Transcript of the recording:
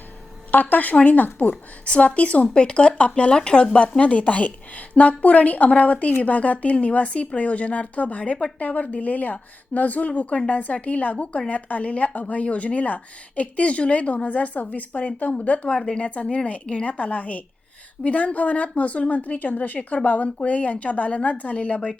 आकाशवाणी नागपूर, स्वाती सोनपेठकर आपल्याला ठळक बातम्या देत आहे. नागपूर आणि अमरावती विभागातील निवासी प्रयोजनार्थ भाडेपट्ट्यावर दिलेल्या नझूल भूखंडांसाठी लागू करण्यात आलेल्या अभय योजनेला 31 जुलै 2026पर्यंत मुदतवाढ देण्याचा निर्णय घेण्यात आला आहे. विधानभवनात महसूल मंत्री चंद्रशेखर बावनकुळे यांच्या दालनात झालेल्या बैठकीत.